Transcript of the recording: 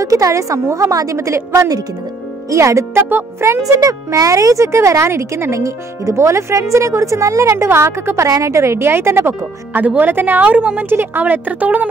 താഴെ സമൂഹ മാധ്യമത്തിൽ വന്നിരിക്കുന്നത്. ഈ അടുത്തപ്പോ ഫ്രണ്ട്സിന്റെ മാരേജ് ഒക്കെ വരാനിരിക്കുന്നുണ്ടെങ്കിൽ ഇതുപോലെ ഫ്രണ്ട്സിനെ കുറിച്ച് നല്ല രണ്ട് വാക്കൊക്കെ പറയാനായിട്ട് റെഡിയായി തന്നെ പൊക്കോ. അതുപോലെ തന്നെ ആ ഒരു മൊമെന്റിൽ അവൾ എത്രത്തോളം.